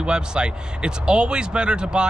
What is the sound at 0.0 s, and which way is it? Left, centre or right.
Speech, right.